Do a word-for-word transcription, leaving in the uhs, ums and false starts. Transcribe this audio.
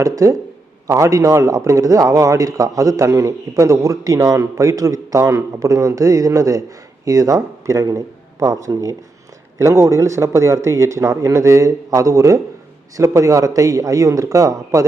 அடுத்து ஆடினாள் அப்படிங்கிறது அவ ஆடியிருக்கா, அது தன்வினை. இப்போ இந்த உருட்டினான், பயிற்றுவித்தான் அப்படிங்கிறது வந்து இது என்னது? இதுதான் பிறவினை. இப்போ ஆப்ஷன் ஏ. இளங்கோவடிகள் சிலப்பதிகாரத்தை இயற்றினார். என்னது? அது ஒரு சிலப்பதிகாரத்தை ஐ வந்திருக்கா, அப்போ அது.